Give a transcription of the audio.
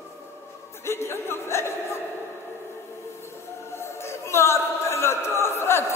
Vedi a novello, morto lo tuo fratello.